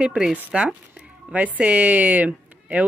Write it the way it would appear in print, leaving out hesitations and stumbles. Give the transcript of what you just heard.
Preço, tá? Vai ser...